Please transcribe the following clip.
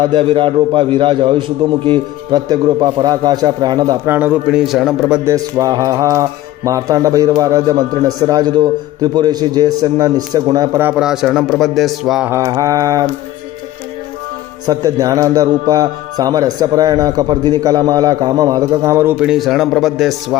ವಿರಾಟ್ ರೂಪ ವಿರಾಜ ವಿಶುತುಮುಖಿ ಪ್ರತ್ಯಗ್ರೂಪ ಪರಾಕಾಶ ಪ್ರಾಣದ ಪ್ರಾಣರೂಪಿಣಿ ಶರಣಂ ಪ್ರಪದ್ಯೆ ಸ್ವಾಹಾ. ಮಾರ್ತಾಂಡ ಭೈರವಾರಾಧ್ಯ ಮಂತ್ರಿಣಸ್ಯ ರಾಜದೋ ತ್ರಿಪುರೇಶಿ ಜಯಸ್ಸನ್ನ ನಿಸ್ಯ ಗುಣ ಪರಾಪರಾ ಶರಣಂ ಪ್ರಪದ್ಯೆ ಸ್ವಾಹಾ. ಸತ್ಯ ಜ್ಞಾನಾನಂದ ರೂಪ ಸಾಮರಸ್ಯ ಪರಾಯಣ ಕಪರ್ದಿನಿ ಕಲಮಾಲ ಕಾಮ ಮಾದಕ ಕಾಮರೂಪಿಣಿ ಶರಣಂ ಪ್ರಪದ್ಯೆ.